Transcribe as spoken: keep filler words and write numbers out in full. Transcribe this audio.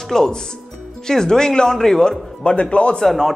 Clothes. She is doing laundry work, but the clothes are not.